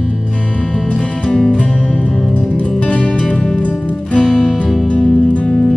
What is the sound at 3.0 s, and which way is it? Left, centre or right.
Music, left.